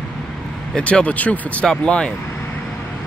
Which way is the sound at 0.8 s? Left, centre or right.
Left.